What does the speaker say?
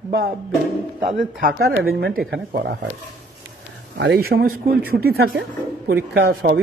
বা তাদের থাকার অ্যারেঞ্জমেন্ট এখানে করা হয়। আর এই সময় স্কুল ছুটি থাকে, পরীক্ষা সবই।